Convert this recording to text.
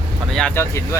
ขออนุญาตเจ้าถิ่นด้วย